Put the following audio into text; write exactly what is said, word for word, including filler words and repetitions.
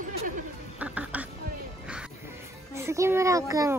あ、あ、あ。杉村くん。